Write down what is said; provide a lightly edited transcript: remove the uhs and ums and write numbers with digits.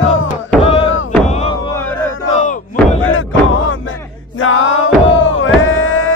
तो मुल्कों में जाओ है।